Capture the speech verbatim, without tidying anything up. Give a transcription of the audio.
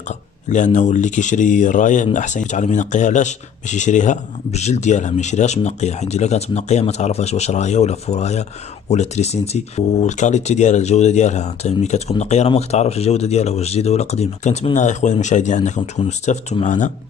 لأنه اللي كيشري الراية من الأحسن يتعلم ينقيها. علاش؟ باش يشريها بالجلد ديالها، ما يشريهاش منقيه، حيت الا كانت منقيه ما تعرفهاش واش رايه ولا faux رايه ولا تريسينتي، وال qualité ديالها، الجودة ديالها، انت ملي كتكون منقيه راه ما كتعرفش الجودة ديالها واش جديدة ولا قديمة. كنتمنى اخواني المشاهدين انكم تكونوا استفدتوا معنا.